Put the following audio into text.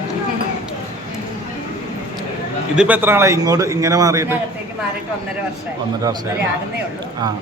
ഇതിപ്പോ എത്ര നാളായി ഇങ്ങോട്ട് ഇങ്ങനെ മാറിയിട്ട്? ഇതിനകത്തേക്ക് മാറിയിട്ട് 1.5 വർഷമായി. 1.5 വർഷമായി. ഒന്നര ആകുന്നേ ഉള്ളൂ. ആ.